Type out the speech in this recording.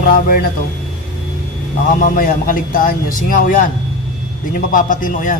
Rubber na to, baka mamaya makaligtaan nyo, singaw yan. Hindi nyo mapapatino yan.